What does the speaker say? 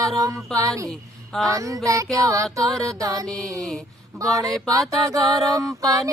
গরম পানি আনবে কেউ তোর দানি, বড় পাতা গরম পানি।